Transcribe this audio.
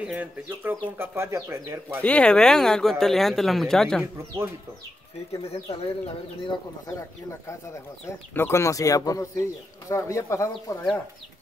Gente, yo creo que son capaces de aprender cualquier Sí, se ven algo inteligentes las muchachas. El propósito. Sí, que me siento alegre de haber venido a conocer aquí la casa de José. No conocía, No conocía. O sea, había pasado por allá.